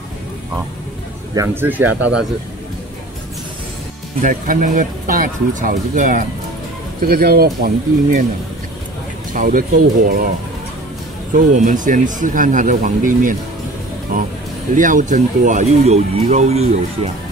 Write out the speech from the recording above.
好，两只虾大大只。你来看那个大厨炒这个啊，这个叫做皇帝面啊，炒的够火了。所以我们先试看它的皇帝面，哦，料真多啊，又有鱼肉又有虾。